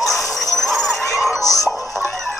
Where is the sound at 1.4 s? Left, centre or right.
Left.